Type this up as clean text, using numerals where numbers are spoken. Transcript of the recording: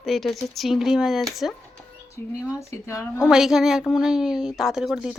তো এটা হচ্ছে চিংড়ি মাছ আছে। চিংড়ি মাছ, ও মা, এখানে একটা মনে হয় তাড়াতাড়ি করে দিতে।